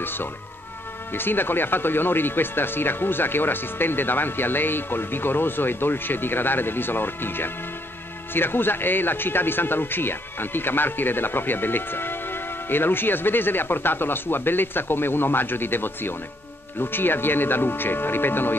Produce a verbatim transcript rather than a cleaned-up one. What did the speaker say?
Sole. Il sindaco le ha fatto gli onori di questa Siracusa che ora si stende davanti a lei col vigoroso e dolce digradare dell'isola Ortigia. Siracusa è la città di Santa Lucia, antica martire della propria bellezza. E la Lucia svedese le ha portato la sua bellezza come un omaggio di devozione. Lucia viene da luce, ripetono i